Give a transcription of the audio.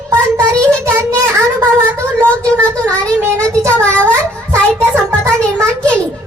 पण तरीही त्यांनी अनुभवातून, लोकजीवनातून आणि मेहनतीच्या बळावर साहित्य संपदा निर्माण केली.